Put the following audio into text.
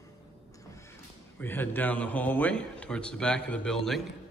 We head down the hallway towards the back of the building.